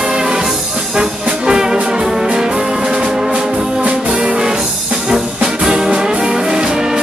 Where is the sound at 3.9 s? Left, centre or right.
Right.